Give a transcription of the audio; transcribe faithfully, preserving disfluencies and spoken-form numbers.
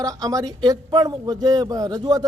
અમારી એક પણ જે રજૂઆત.